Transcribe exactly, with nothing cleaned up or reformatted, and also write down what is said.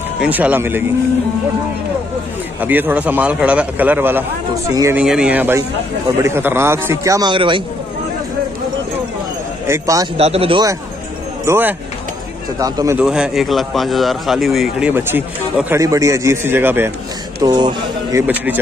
इंशाल्लाह मिलेगी। अब ये थोड़ा सा माल खड़ा हुआ है कलर वाला, तो सींगे वींगे भी हैं भाई और बड़ी खतरनाक सी। क्या मांग रहे भाई? एक पाँच। दांतों में दो है, दो है। अच्छा, दांतों में दो है। एक लाख पाँच हज़ार। खाली हुई खड़ी है बच्ची और खड़ी बड़ी अजीब सी जगह पे है। तो ये बछड़ी।